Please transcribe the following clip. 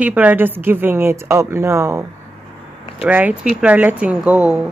People are just giving it up now, right? People are letting go.